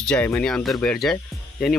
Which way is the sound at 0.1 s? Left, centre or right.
Left.